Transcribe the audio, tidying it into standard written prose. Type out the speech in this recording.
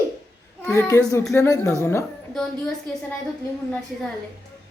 तुझे केस धुतले नाहीत ना जुना? 2 दिवस केस नाही धुतली म्हणून अशी झाले.